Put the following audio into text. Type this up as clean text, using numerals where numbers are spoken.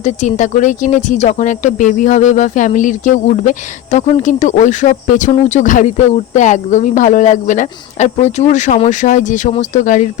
তো চিন্তা করেই কিনেছি, যখন একটা বেবি হবে বা ফ্যামিলির কেউ উঠবে তখন কিন্তু ওই সব পেছন উঁচু গাড়িতে উঠতে একদমই ভালো লাগবে না। আর প্রচুর সমস্যা হয় যে সমস্ত গাড়ির।